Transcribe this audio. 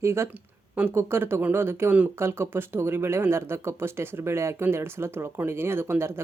ಈಗ ಒಂದು ಕುಕ್ಕರ್ ತೊಗೊಂಡು ಅದಕ್ಕೆ ಒಂದು ಮುಕ್ಕಾಲು ಕಪ್ಪಷ್ಟು ತೊಗರಿಬೇಳೆ, ಒಂದು ಅರ್ಧ ಕಪ್ಪಷ್ಟು ಹೆಸರುಬೇಳೆ ಹಾಕಿ ಒಂದು ಎರಡು ಸಲ ತೊಳ್ಕೊಂಡಿದ್ದೀನಿ. ಅದಕ್ಕೊಂದು ಅರ್ಧ.